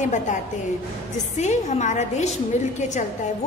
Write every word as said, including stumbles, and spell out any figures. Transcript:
बताते हैं, जिससे हमारा देश मिल के चलता है। वो।